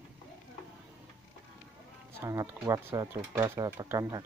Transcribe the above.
Sangat kuat, saya coba, saya tekan.